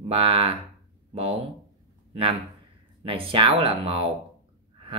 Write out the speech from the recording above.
3 4 5. Này 6 là 1.